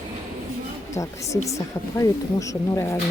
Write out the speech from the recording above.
Так, всі все хапають, тому що, ну, реально.